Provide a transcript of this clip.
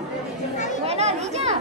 Bueno, Alilla.